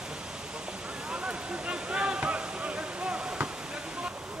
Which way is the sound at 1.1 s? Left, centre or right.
Centre.